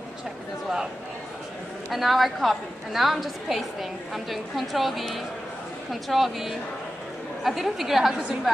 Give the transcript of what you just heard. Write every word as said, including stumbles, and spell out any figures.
Check it as well. And now I copy. And now I'm just pasting. I'm doing Control V, Control V. I didn't figure out how to do